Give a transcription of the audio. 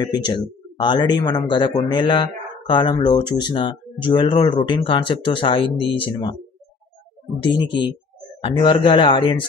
మెప్పించదు. Already మనం గత కొన్నేళ్ల కాలంలో చూసిన dual role routine కాన్సెప్ట్తో సాగింది ఈ సినిమా. దీనికి అన్ని వర్గాల ఆడియన్స్.